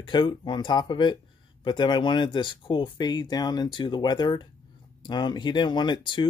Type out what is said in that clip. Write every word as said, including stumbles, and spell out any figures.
Coat on top of it, but then I wanted this cool fade down into the weathered. Um, he didn't want it too